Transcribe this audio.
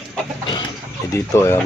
Dito.